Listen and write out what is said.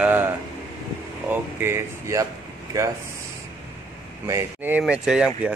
Oke, siap gas. Ini meja yang biasa.